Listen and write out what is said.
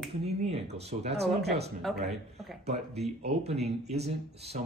Opening the ankle, so that's an adjustment, right? Okay. But the opening isn't